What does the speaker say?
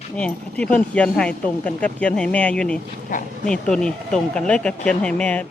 นี่ที่เพิ่นเขียนให้ตรงกันกับเขียนให้แม่อยู่นี่ ค่ะ นี่ตัวนี้ตรงกันเลยกับเขียนให้แม่